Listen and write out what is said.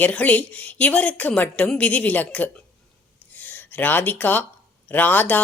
இவருக்கு மட்டும் விதிவிலக்கு. ராதிகா, ராதா.